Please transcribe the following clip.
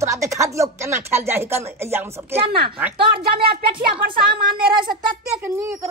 तोरा देखा दियौ केना खायल जाय है कन एहि आम सबके। केना तोहर जमिया पेठिया पर से आम आनने रहे से ततेक नीक।